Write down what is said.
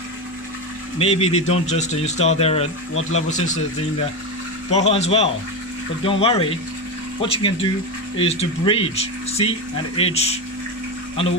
Maybe they don't just install their water level sensors in the borehole as well. But don't worry, what you can do is to bridge C and H. And